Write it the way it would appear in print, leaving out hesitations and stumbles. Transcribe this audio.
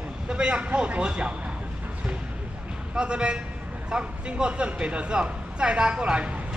这边要扣左脚，到这边，经过正北的时候再拉过来。